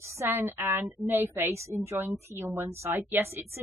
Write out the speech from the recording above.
Sen and No Face enjoying tea on one side. Yes, it's a